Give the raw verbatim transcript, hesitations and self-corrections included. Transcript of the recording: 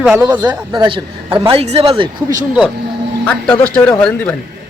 ভালো বাজে, আপনারা আসেন। আর মাইক যে বাজে খুবই সুন্দর, আটটা দশটা করে হরেন দিবেন।